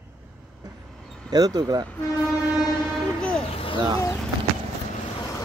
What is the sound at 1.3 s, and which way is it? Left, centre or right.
Speech, right.